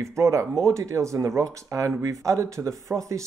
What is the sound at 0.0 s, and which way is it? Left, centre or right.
Speech, right.